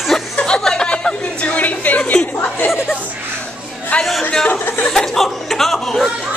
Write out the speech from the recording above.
I'm like, I didn't even do anything yet. I don't know. I don't know.